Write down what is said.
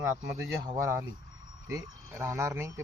आतमध्ये जे हवा राहिली ते राहणार नाही. ते.